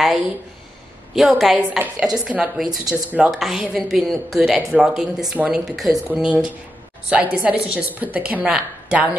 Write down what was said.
Yo guys, I just cannot wait to just vlog. I haven't been good at vlogging this morning because kuningi. So I decided to just put the camera down.